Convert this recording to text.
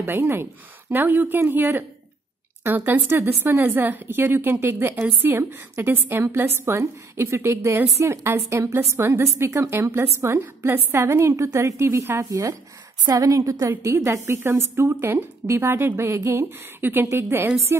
By 9. Now you can here consider this one as a, here you can take the LCM, that is m plus 1. If you take the LCM as m plus 1, this become m plus 1 plus 7 into 30 we have here. 7 into 30, that becomes 210 divided by, again you can take the LCM.